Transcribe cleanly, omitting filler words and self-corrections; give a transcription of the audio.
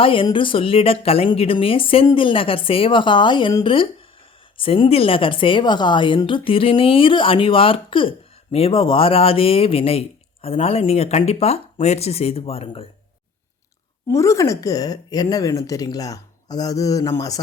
என்று சொல்லிடக் கலங்கிடுமே செந்தில் நகர் சேவகா என்று, செந்தில் நகர் சேவகா என்று திருநீறு அணிவார்க்கு மேவ வாராதே வினை. அதனால் நீங்கள் கண்டிப்பாக முயற்சி செய்து பாருங்கள். முருகனுக்கு என்ன வேணும் தெரியுங்களா? அதாவது நம்ம